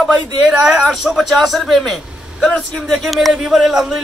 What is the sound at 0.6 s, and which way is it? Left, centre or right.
A man's voice, centre.